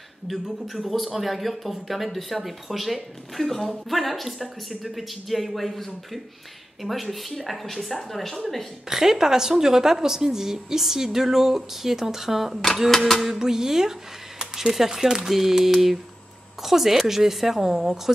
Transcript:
De beaucoup plus grosse envergure pour vous permettre de faire des projets plus grands. Voilà, j'espère que ces deux petits DIY vous ont plu. Et moi, je file accrocher ça dans la chambre de ma fille. Préparation du repas pour ce midi. Ici, de l'eau qui est en train de bouillir. Je vais faire cuire des crozets que je vais faire en crozets.